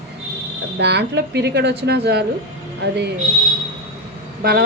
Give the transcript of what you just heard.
దాంట్లో పిరికడు వచ్చినా చాలు, అది బలం.